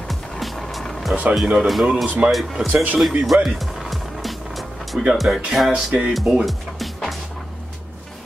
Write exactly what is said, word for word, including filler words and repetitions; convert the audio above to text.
That's how you know the noodles might potentially be ready. We got that Cascade boil.